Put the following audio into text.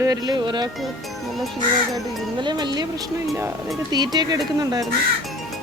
പേരിൽ ഒരാൾക്ക് നല്ല ക്ഷീണമൊക്കെ ആയിട്ട് ഇന്നലെ വലിയ പ്രശ്നമില്ല, അതൊക്കെ തീറ്റയൊക്കെ എടുക്കുന്നുണ്ടായിരുന്നു.